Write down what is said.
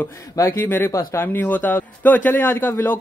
बाकी मेरे पास टाइम नहीं होता। तो चलें आज का व्लॉग।